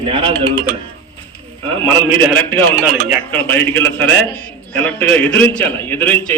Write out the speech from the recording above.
నేరాలు జరుగుతున్నాయి. మనం మీరు ఎలర్ట్గా ఉండాలి. ఎక్కడ బయటికి వెళ్ళినా సరే ఎలర్ట్గా ఎదిరించాలి. ఎదిరించి.